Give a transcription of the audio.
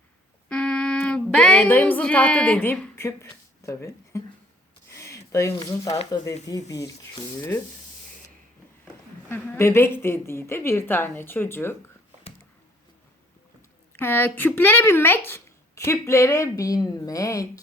Bence Dayımızın tahta dediği küp tabii. Dayımızın tahta dediği bir küp. Bebek dediği de bir tane çocuk. Küplere binmek. Küplere binmek.